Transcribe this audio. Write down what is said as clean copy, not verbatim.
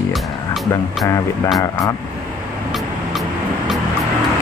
ដឹងថាវាដើរអត់។